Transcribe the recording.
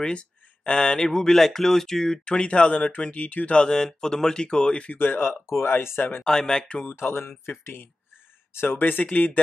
And it will be like close to 20,000 or 22,000 for the multicore if you get a Core i7 iMac 2015. So basically